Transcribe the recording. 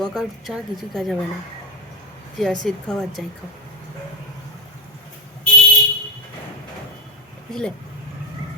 Workout ছাড়া কিছুই কাজ হবে না। চিয়া সিড খাও আর যাই খাও, বুঝলে?